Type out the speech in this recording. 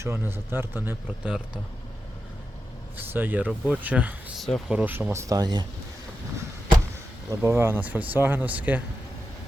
Нічого не затерто, не протерто. Все є робоче, все в хорошому стані. Лобове у нас фольксвагеновське.